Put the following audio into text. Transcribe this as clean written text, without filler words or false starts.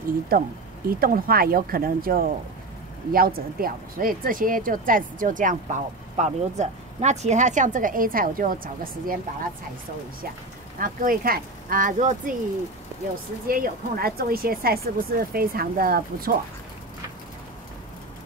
移动，移动的话有可能就夭折掉了，所以这些就暂时就这样保留着。那其他像这个 A 菜，我就找个时间把它采收一下。那各位看啊，如果自己有时间有空来种一些菜，是不是非常的不错？